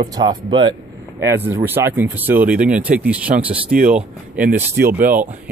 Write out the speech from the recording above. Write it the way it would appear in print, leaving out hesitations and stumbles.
Rooftop, but as the recycling facility, they're going to take these chunks of steel in this steel belt.